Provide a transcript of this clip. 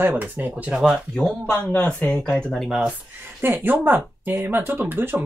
えはですね、こちらは4番が正解となります。で、4番、まあちょっと文章